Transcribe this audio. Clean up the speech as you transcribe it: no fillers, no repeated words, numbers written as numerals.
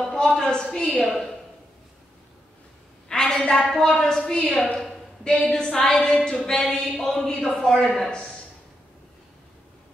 Potter's Field. And in that potter's field, they decided to bury only the foreigners.